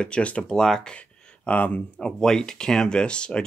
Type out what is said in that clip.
Just a black, a white canvas. I